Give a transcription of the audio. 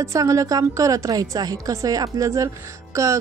चांगलं काम करत राहायचं आहे. कसं आहे, आपलं जर.